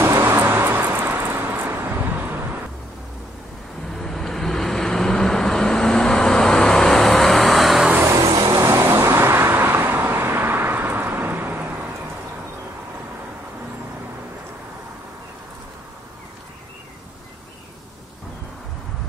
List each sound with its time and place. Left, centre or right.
0.0 s vehicle: right
3.9 s vehicle: centre
8.0 s vehicle: right
8.3 s vehicle: right
8.6 s vehicle: right